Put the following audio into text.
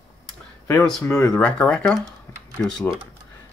If anyone's familiar with the RackaRacka, give us a look.